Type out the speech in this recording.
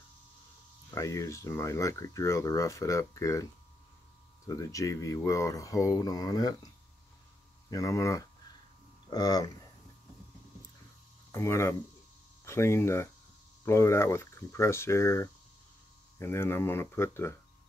I used my electric drill to rough it up good so the JB Weld hold on it. And I'm gonna blow it out with compressed air, and then I'm gonna put the